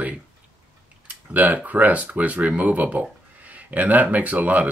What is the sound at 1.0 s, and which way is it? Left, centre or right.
Speech, right.